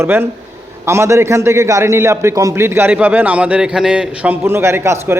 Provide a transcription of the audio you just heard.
করবেন। আমাদের এখান থেকে গাড়ি নিলে আপনি কমপ্লিট গাড়ি পাবেন। আমাদের এখানে সম্পূর্ণ গাড়ি কাজ করে।